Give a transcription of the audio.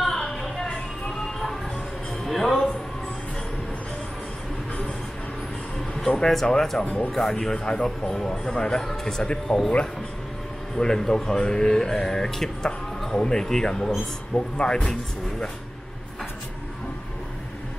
倒啤酒咧就唔好介意佢太多泡喎，因為咧其實啲泡咧會令到佢keep 得好味啲嘅，冇咁快變苦嘅。